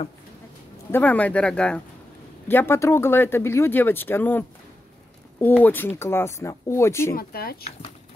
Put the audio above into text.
Давай, моя дорогая. Я потрогала это белье, девочки, оно очень классно, очень. Фирма Тач.